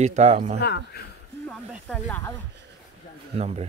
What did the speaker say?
Está más. No, hombre, está helado. No, hombre.